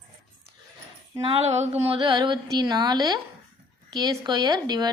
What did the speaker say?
நாலு வகுக்கும் போது 64 K square divide.